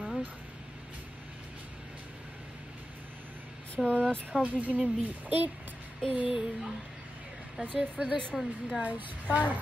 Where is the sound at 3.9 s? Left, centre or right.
Right.